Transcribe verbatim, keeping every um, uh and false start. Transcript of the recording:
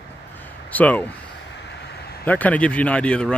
So that kind of gives you an idea of the run.